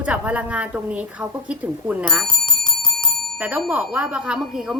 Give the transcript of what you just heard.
จากพลังงานตรงนี้เขาก็คิดถึงคุณนะ แต่ต้องบอกว่าบางครั้งบางทีเขา